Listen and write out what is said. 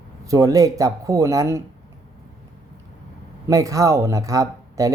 ส่วนเลขจับคู่นั้น ไม่เข้านะครับแต่